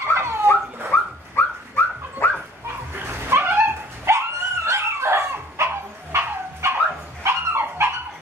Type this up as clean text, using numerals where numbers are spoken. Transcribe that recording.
Sige na.